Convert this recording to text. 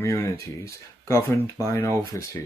Communities governed by an overseer.